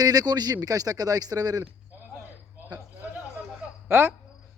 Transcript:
Ile konuşayım. Birkaç dakika daha ekstra verelim. Ha?